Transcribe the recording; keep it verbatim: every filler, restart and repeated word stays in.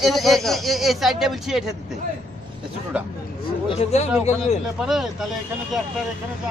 এই সাইডটা বলছি এটা দিতে, ছোটটা। তাহলে এখানে যে একটা, এখানে।